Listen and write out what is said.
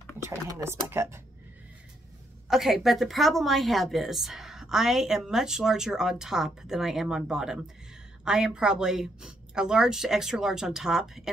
I'm trying to hang this back up. Okay, but the problem I have is I am much larger on top than I am on bottom. I am probably a large to extra large on top, and